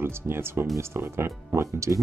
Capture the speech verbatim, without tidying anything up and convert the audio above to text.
Занять свое место в, этом, в этом сегменте.